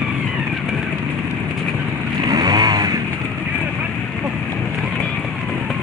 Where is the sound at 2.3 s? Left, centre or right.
Right.